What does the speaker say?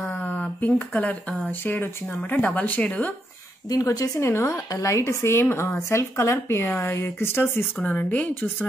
Pink colour shade వచ్చింది అనమాట, double shade. దీనికి వచ్చేసి నేను light same self colour crystals తీసుకున్నానండి. చూస్తున్నారు.